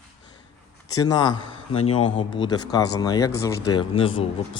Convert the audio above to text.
Ціна на нього буде вказана, як завжди, внизу в описанні.